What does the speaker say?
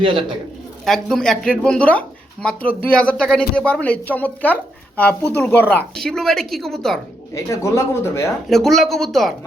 2000 টাকা। একদম এক রেট বন্ধুরা, মাত্র 2000 টাকা নিতে পারবেন এই চমৎকার পুতুল গররা। শিবলু ভাই, এটা কি কবুতর? এটা গোল্লা কবুতর ভাইয়া। এটা গোল্লা কবুতর।